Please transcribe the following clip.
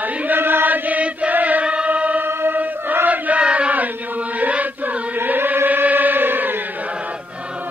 Imenagitero twabyaranye turera.